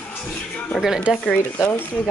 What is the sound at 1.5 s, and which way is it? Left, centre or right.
Speech, left.